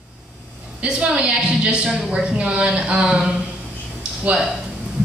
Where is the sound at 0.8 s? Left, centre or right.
Centre.